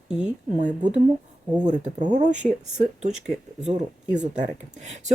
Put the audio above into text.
І ми будемо говорити про гроші з точки зору езотерики.